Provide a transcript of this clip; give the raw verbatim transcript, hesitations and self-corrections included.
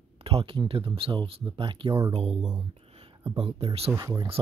Talking to themselves in the backyard all alone about their social anxiety.